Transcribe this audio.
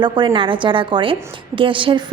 করে নাড়াচাড়া করে গ্যাসের।